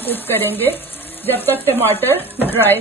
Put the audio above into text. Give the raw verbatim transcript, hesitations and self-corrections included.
Cook करेंगे जब तक टमाटर ड्राई।